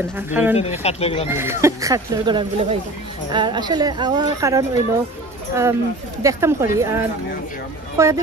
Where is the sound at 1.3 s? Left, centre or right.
Centre.